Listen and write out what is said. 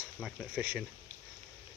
Magnet fishing.